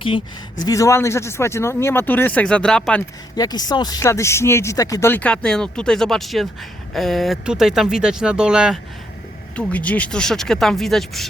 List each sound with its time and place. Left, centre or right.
0.0 s speech: centre
3.3 s speech: centre